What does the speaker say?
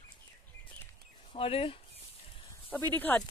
और अभी दिखाती।